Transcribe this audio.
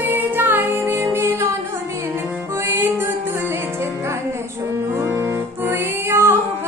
যায় রে মিলন বিন, ওই তো তুলেছে তান শোনো ওই।